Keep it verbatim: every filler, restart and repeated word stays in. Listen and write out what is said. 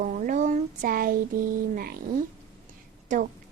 งโล่งใจดีไหม ตก